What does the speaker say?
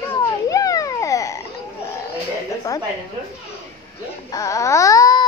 Yeah. Ah.